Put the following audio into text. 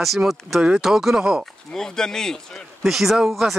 足元より遠くの方。 Move the knee. で、膝を動かせ。